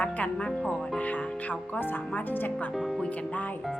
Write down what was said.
รักกันมากพอนะคะ เขาก็สามารถที่จะกลับมาคุยกันได้